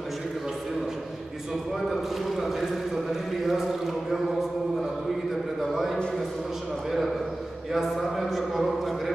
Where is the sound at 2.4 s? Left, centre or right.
Centre.